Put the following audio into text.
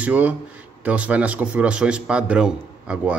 Então você vai nas configurações padrão agora.